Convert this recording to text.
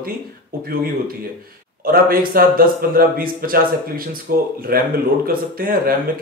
ही उपयोगी होती है। और आप एक साथ 10, 15, 20, 50 एप्लीकेशंस को रैम में लोड कर सकते हैं। रैम में।